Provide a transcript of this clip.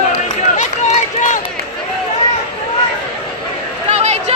Let's go, Angel! Go, Angel!